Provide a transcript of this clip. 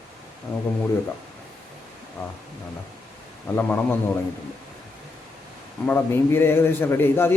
നമുക്ക് മൂടി വെക്കാം. വേണ്ട, നല്ല മണം വന്നു തുടങ്ങിയിട്ടുണ്ട്. നമ്മുടെ മീൻ പീര ഏകദേശം റെഡി. ഇത്.